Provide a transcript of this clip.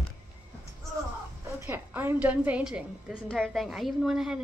Okay, I'm done painting this entire thing. I even went ahead